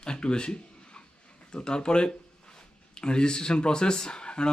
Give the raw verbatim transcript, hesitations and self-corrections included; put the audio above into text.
একটু বেশি। তো তারপরে রেজিস্ট্রেশন প্রসেস।